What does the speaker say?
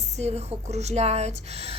Красивих окружляють.